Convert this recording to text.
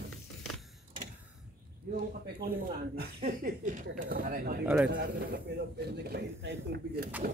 Yung kape ko ni mga Andy. Alright. Pero nagpainit tayo tubig eh.